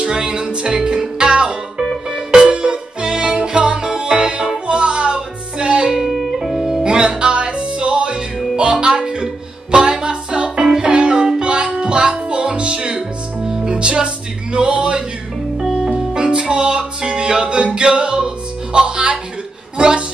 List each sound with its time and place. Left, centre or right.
0.0 s music: right
2.0 s music: right
3.5 s music: right
3.9 s music: right
5.9 s music: centre
6.8 s music: right
10.6 s music: centre; by 15.0 s right
15.6 s music: centre
16.2 s music: right